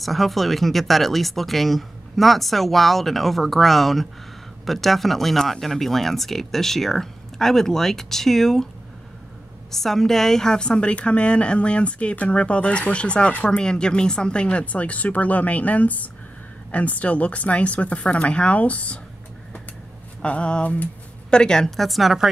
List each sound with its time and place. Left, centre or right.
0.0 s speech: centre
9.7 s a woman's voice: centre; by 18.9 s left
20.2 s speech: centre